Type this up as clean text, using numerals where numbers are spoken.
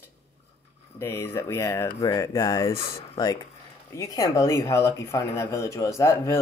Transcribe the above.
Days that we have, guys. Like, you can't believe how lucky finding that village was.